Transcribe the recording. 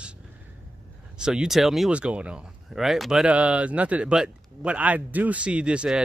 So you tell me what's going on, right? But nothing. But what I do see this as.